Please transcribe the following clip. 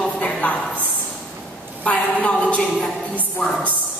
Of their lives by acknowledging that these works